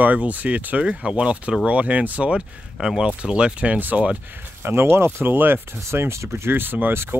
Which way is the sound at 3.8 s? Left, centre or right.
Right.